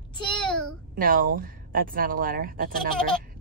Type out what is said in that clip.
2. No, that's not a letter. That's a number.